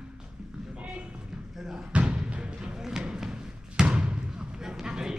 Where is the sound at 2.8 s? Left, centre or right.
Centre.